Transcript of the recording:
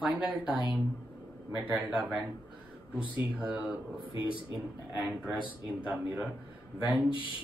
Final time Matelda went to see her face in and dress in the mirror. When